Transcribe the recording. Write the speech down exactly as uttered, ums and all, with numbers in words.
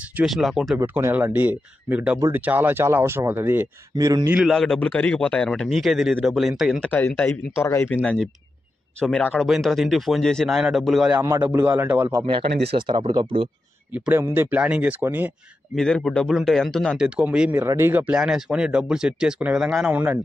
సిచ్యువేషన్లో అకౌంట్లో పెట్టుకొని వెళ్ళండి. మీకు డబ్బులు చాలా చాలా అవసరం అవుతుంది. మీరు నీళ్ళలాగా డబ్బులు కరిగిపోతాయి అనమాట. మీకే తెలియదు డబ్బులు ఇంత ఇంత ఇంత ఇంత త్వరగా అయిపోయిందని చెప్పి. సో మీరు అక్కడ పోయిన తర్వాత ఇంటికి ఫోన్ చేసి నాయన డబ్బులు కావాలి, అమ్మ డబ్బులు కావాలంటే వాళ్ళు పాపం ఎక్కడి నుంచి తీసుకొస్తారు అప్పటికప్పుడు. ఇప్పుడే ముందే ప్లానింగ్ చేసుకొని మీ దగ్గర ఇప్పుడు డబ్బులు ఉంటే ఎంత ఉందో అంత ఎత్తుకొని పోయి మీరు రెడీగా ప్లాన్ వేసుకొని డబ్బులు సెట్ చేసుకునే విధంగా ఉండండి.